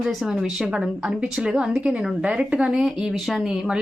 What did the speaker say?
చేసిన విషయం కూడా అనిపించలేదు. అందుకే నేను డైరెక్ట్గానే ఈ విషయాన్ని మళ్ళీ.